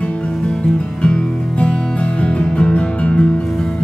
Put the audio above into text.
(no speech)